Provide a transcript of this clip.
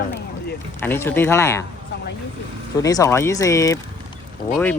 อันนี้ชุดนี้เท่าไหร่อ่ะ 220 ชุดนี้220โอ้ย。